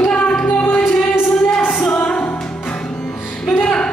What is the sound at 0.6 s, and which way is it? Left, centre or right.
Music, left.